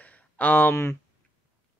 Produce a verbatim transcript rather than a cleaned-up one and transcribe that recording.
Um,